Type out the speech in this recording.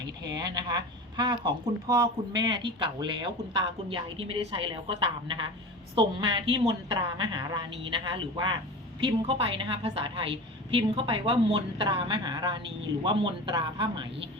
แท้นะคะ ผ้าของคุณพ่อคุณแม่ที่เก่าแล้ว คุณตาคุณยายที่ไม่ได้ใช้แล้วก็ตามนะคะ ส่งมาที่มนตรามหาราณีนะคะ หรือว่าพิมพ์เข้าไปนะคะ ภาษาไทยพิมพ์เข้าไปว่ามนตรามหาราณี หรือว่ามนตราผ้าไหม